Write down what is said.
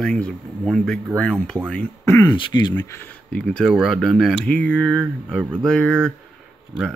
Things one big ground plane. Excuse me. You can tell where I done that here, over there, right.